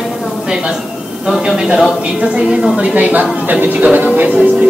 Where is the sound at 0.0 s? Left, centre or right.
Centre.